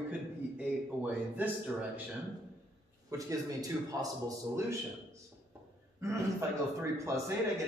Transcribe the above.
Could be 8 away this direction, which gives me two possible solutions. If I go 3 plus 8, I get